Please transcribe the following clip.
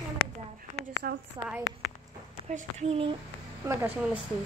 And my dad. I'm just outside. First cleaning. Oh my gosh, I'm gonna sneeze.